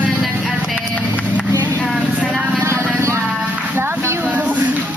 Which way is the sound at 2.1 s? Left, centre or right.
Centre.